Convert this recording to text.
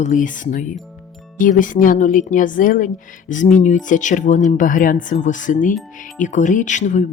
Лисної. Її весняно-літня зелень змінюється червоним багрянцем восени і коричневою.